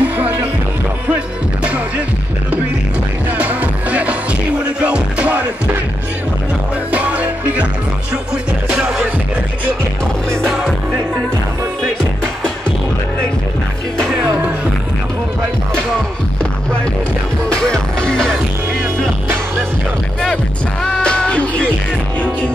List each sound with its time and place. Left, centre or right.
0.0 s music: right
1.6 s music: centre
3.3 s music: centre
6.9 s music: centre
8.6 s music: centre
10.4 s music: centre
17.5 s music: centre
20.8 s music: centre